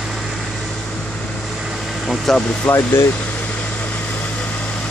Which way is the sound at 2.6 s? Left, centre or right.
Left.